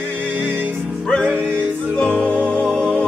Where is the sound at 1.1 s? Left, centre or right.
Centre.